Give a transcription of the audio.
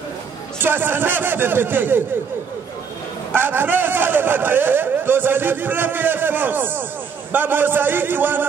69 députés. Après ozoloba ke tozali première force, bamosaïque wana.